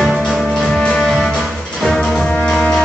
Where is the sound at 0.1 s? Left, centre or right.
Centre.